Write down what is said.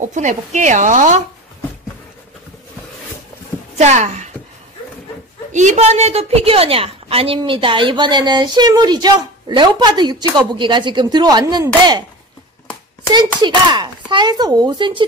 오픈해볼게요. 자, 이번에도 피규어냐? 아닙니다. 이번에는 실물이죠? 레오파드 육지거북이가 지금 들어왔는데 센치가 4에서 5cm.